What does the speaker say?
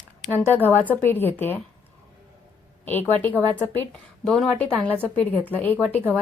नंतर गव्हाचं पीठ घेते. 1 वाटी गव्हाचं पीठ, 2 वाटी तांदळाचं पीठ घेतलं. 1 वाटी गव्हा.